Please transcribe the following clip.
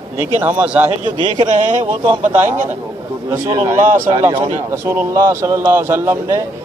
लेकिन हम ज़ाहिर जो देख रहे हैं वो तो हम बताएंगे ना। रसूलुल्लाह सल्लल्लाहु अलैहि वसल्लम ने।